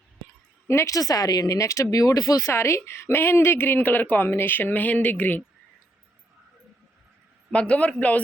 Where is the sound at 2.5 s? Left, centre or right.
Left.